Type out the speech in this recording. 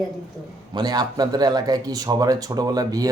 দিত। মানে আপনাদের এলাকায় কি সবার ছোটবেলা বিয়ে?